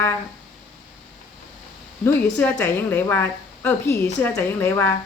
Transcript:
หนูสิเชื่อใจจั่งใดว่า พี่เชื่อใจจั่งใดว่า